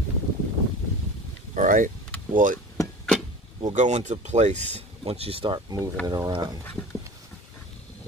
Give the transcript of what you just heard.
All right, well, it will go into place once you start moving it around.